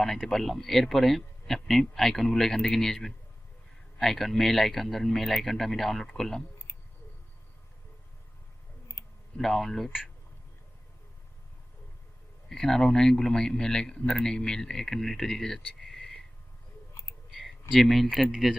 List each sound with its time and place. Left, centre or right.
0.0 s speech: centre
8.9 s clicking: left
9.4 s speech: centre
12.5 s speech: centre
16.9 s chewing: left
17.3 s a sound: centre
18.3 s speech: centre